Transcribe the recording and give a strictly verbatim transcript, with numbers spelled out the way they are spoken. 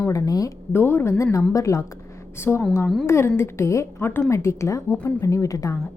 உடனே டோர் வந்து number lock. So அவங்க அங்கே இருந்துக்கிட்டே ஆட்டோமேட்டிக்கில் ஓப்பன் பண்ணி விட்டுட்டாங்க.